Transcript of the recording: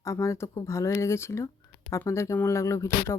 আমাদের তো খুব ভালোই লেগেছিলো। আপনাদের কেমন লাগলো ভিডিওটা?